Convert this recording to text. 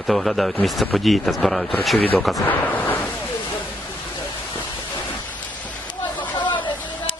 Оглядають місце події та збирають речові докази.